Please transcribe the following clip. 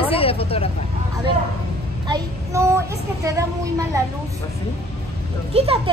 Sí, de fotógrafa. A ver, ahí, no, es que te da muy mala luz. ¿Ah, sí? Quítate.